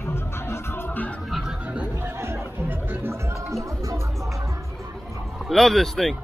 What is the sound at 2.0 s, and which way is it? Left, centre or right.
Music, right.